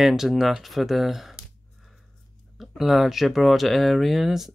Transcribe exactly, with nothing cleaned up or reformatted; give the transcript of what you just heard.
Painting that for the larger, broader areas.